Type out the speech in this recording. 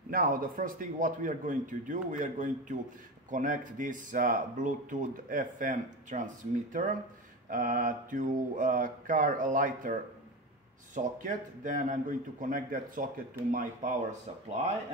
Now, the first thing what we are going to do, we are going to connect this Bluetooth FM transmitter to car lighter socket. Then I'm going to connect that socket to my power supply.